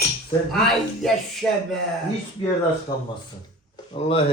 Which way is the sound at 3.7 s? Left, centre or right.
Centre.